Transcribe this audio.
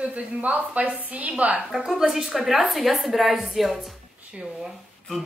Это один балл, спасибо. Какую пластическую операцию я собираюсь сделать? Чего? Тут.